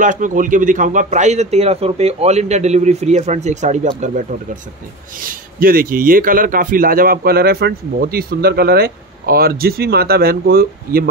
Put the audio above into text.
Last में खोल के भी दिखाऊंगा। प्राइस है 1300 रुपये, all India delivery free है फ्रेंड्स। एक साड़ी भी आप घर बैठे ऑर्डर कर सकते हैं। ये देखिए, ये कलर काफ़ी लाजवाब कलर है फ्रेंड्स, बहुत ही सुंदर कलर है। और जिस भी माता बहन को ये